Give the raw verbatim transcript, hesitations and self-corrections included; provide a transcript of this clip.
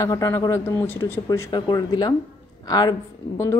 রান্নাঘর টান্নাঘর একদম মুছে টুছে পরিষ্কার করে দিলাম। আর বন্ধু।